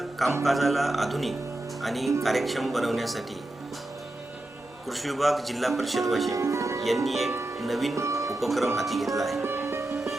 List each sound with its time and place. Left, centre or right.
0.4 s speech: centre
4.9 s speech: centre
6.3 s music: right
6.8 s speech: centre
7.9 s speech: right
8.3 s speech: centre
9.4 s music: right